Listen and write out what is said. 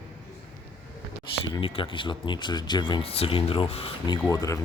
Silnik jakiś lotniczy, 9 cylindrów, śmigło drewniane.